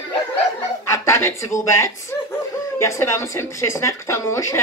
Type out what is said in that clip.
A tanec vůbec. Já se vám musím přiznat k tomu, že